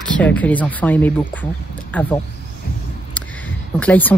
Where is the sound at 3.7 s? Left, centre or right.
Centre.